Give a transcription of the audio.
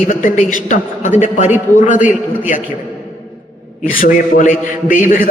ദൈവത്തിന്റെ ഇഷ്ടം അതിന്റെ പരിപൂർണതയിൽ പൂർത്തിയാക്കിയവൻ. ഈശോയെ പോലെ ദൈവഹിതം.